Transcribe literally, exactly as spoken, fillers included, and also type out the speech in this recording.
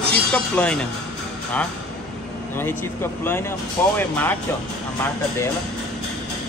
Retífica plana, tá? É uma retífica plana PowerMac, ó, a marca dela.